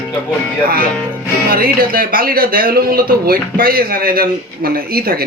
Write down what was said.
আর তোমার এইটা দেয়, বালিটা দেয় হলো মূলত ওয়েট পাইয়ে জানে এটা মানে ই থাকে।